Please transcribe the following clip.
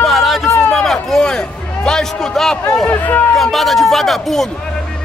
Parar de fumar maconha. Vai estudar, porra. Cambada de vagabundo.